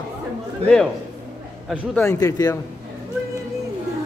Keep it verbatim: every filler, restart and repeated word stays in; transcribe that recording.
Meu, ajuda a entretê-la.